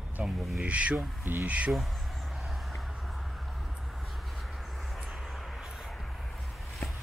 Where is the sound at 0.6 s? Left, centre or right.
Right.